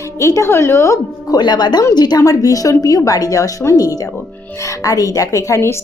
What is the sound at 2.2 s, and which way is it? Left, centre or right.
A woman's voice, left.